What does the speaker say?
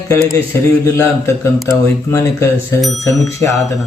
ಕೆಳಗೆ ಸರಿಯುವುದಿಲ್ಲ ಅಂತಕ್ಕಂಥ ವೈಜ್ಞಾನಿಕ ಸಮೀಕ್ಷೆ ಆದ.